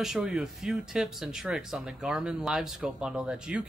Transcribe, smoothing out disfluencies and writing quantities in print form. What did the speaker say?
I'll show you a few tips and tricks on the Garmin LiveScope bundle that you